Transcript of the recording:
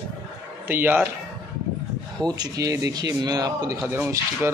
तैयार हो चुकी है। देखिए मैं आपको दिखा दे रहा हूँ स्टिकर।